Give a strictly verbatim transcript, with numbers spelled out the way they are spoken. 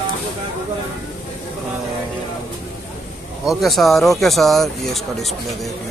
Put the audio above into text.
Okay sir, okay sir, ये इसका display देख लें।